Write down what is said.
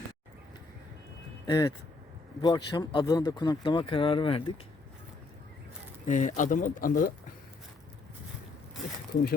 Evet. Bu akşam Adana'da konaklama kararı verdik. Adama konuşamadım.